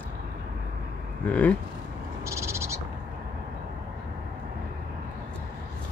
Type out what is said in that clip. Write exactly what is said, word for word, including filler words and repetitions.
No.